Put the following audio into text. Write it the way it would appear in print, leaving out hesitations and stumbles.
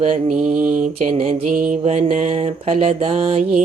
जनजीवन फलदायिनी।